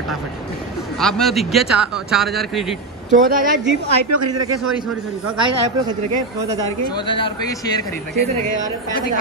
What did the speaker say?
फटाफट। आप में तो दिख गया 4000 क्रेडिट। 14,000 जीप IPO खरीद रखे, sorry sorry sorry guys, IPO खरीद रखे 14,000 के। 14,000 रुपए के शेयर खरीद रखे। खरीद रखे यार, पैसा।